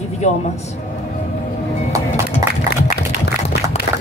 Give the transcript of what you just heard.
Οι δυο μας.